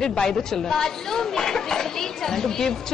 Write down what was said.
By the children. बादलों में बिजली And to give